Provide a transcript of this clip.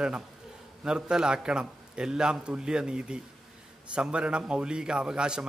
നിർത്തലാക്കണം. എല്ലാം തുല്യനീതി. സംവരണം മൗലികാവകാശം.